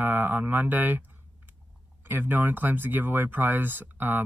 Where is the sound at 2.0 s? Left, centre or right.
Right.